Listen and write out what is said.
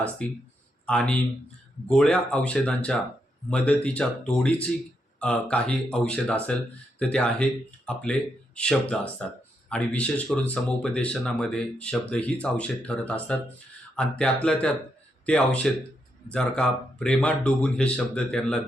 असतील आणि गोळ्या औषधांच्या मदतीच्या तोडीची काही औषध असेल तर ते आहे आपले शब्द असतात. आणि विशेष करून समुपदेशनामध्ये शब्द हीच औषध ठरत असतात. आणि त्यातल्या त्यात ते औषध जर का प्रेमात डुबून हे शब्द त्यांना.